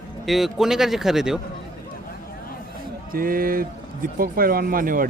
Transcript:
हे कोणीकडची खरेदी हो? ते दीपक पैलवान मानेवाडी.